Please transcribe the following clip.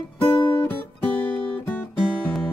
(no speech)